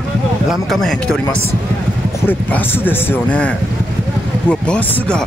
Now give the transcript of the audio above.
ラムカムヘン来ております。これバスですよね。うわ、バスが。